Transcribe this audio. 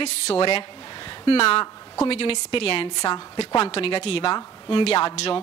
Aggressore, ma come di un'esperienza, per quanto negativa, un viaggio.